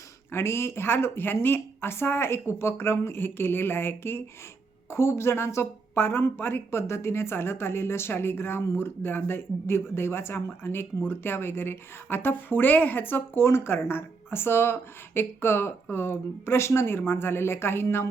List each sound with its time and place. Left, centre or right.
0.3 s speech: left